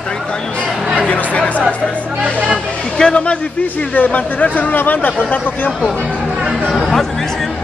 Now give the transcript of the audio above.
30 años, aquí nos tienes a los tres. ¿Y qué es lo más difícil de mantenerse en una banda con tanto tiempo? Lo más difícil.